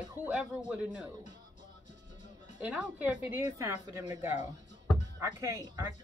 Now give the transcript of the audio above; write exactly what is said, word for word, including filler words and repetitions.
Whoever would have knew. And I don't care if it is time for them to go. I can't, I,